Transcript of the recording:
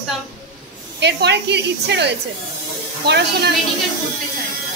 এরপরে কি ইচ্ছে রয়েছে পড়াশোনা? মেডিকেল করতে চাই।